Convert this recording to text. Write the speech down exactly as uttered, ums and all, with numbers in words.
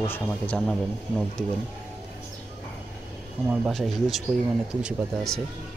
অবশ্যই আমাকে জানাবেন, নক দিবেন। আমার বাসায় হিউজ পরিমাণে তুলসী পাতা আছে।